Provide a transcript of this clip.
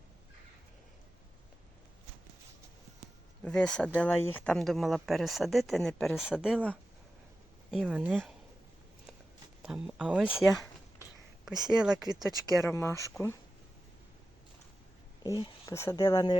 Висадила їх там, думала пересадити, не пересадила. І вони там. А ось я посіяла квіточки ромашку і посадила.